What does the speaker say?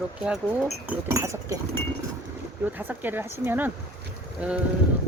이렇게 하고 이렇게 5개, 요 5개를 하시면은.